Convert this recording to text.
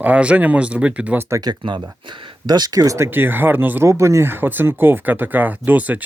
А Женя може зробити під вас так, як треба. Дашки ось такі гарно зроблені, оцинковка така досить.